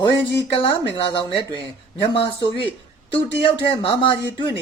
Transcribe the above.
ဘောရင်ကြီးကလားမင်္ဂလာဆောင်ထဲတွင်မြန်မာဆို၍သူတယောက်တည်းမာမာကြီးတွေ့နေ။